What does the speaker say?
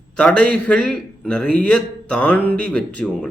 தடைகள் நிறைய தாண்டி வெற்றி உங்களுக்கு.